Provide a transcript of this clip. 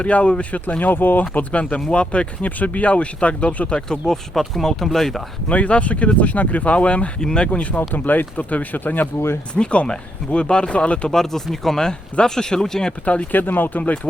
Materiały wyświetleniowo pod względem łapek nie przebijały się tak dobrze, tak jak to było w przypadku Mount & Blade'a. No i zawsze, kiedy coś nagrywałem innego niż Mount & Blade, to te wyświetlenia były znikome. Były bardzo, ale to bardzo znikome. Zawsze się ludzie mnie pytali, kiedy Mount & Blade.